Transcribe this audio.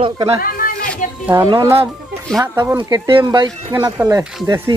ᱠᱟᱱᱟ᱾ ᱟᱨ ᱱᱚᱜᱼᱚ ᱱᱚᱣᱟ ᱱᱟᱦᱟᱜ ᱛᱟᱵᱚᱱ KTM bike ᱠᱟᱱᱟ ᱛᱟᱞᱮ, ᱫᱮᱥᱤ᱾